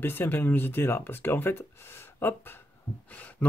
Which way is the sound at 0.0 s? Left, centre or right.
Left.